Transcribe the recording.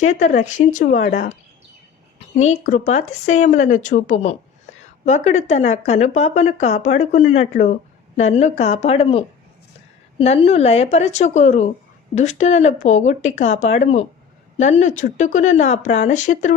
చేత రక్షించువాడా, నీ కృపాతిశయములను చూపుము. ఒకడు తన కనుపాపను కాపాడుకున్నట్లు నన్ను కాపాడము. నన్ను లయపరచకోరు దుష్టులను పోగొట్టి కాపాడుము. నన్ను చుట్టుకుని నా ప్రాణశత్రువు.